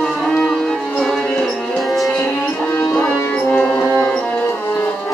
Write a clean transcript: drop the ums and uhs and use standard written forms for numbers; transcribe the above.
করেছি।